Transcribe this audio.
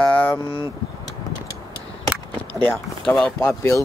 Ja, ik kan wel een paar beelden.